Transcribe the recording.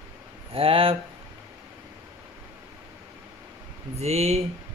F, G.